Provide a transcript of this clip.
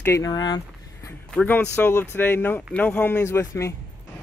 Skating around. We're going solo today. No homies with me.